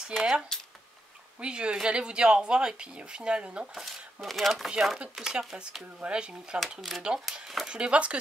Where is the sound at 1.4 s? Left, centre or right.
Centre.